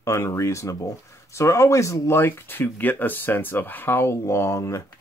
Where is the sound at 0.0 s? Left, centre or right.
Left.